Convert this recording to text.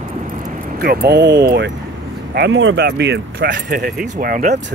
Good boy. I'm more about being proud. He's wound up today.